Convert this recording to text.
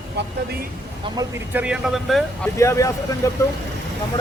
പദ്ധതി നമ്മൾ തിരിച്ചറിയേണ്ടതുണ്ട്. വിദ്യാഭ്യാസ രംഗത്തും നമ്മുടെ.